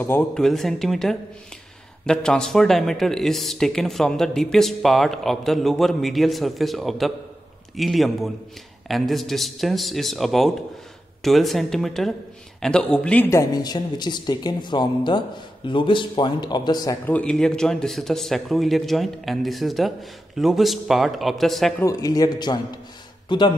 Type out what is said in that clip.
about 12 cm. The transverse diameter is taken from the deepest part of the lower medial surface of the ilium bone, and this distance is about 12 cm. And the oblique dimension, which is taken from the lowest point of the sacroiliac joint, this is the sacroiliac joint and this is the lowest part of the sacroiliac joint, to the